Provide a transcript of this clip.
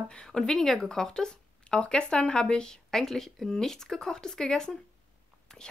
Und weniger Gekochtes. Auch gestern habe ich eigentlich nichts Gekochtes gegessen. Ich